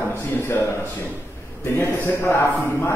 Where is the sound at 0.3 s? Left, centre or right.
Left.